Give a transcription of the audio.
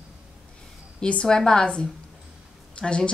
Isso é base. A gente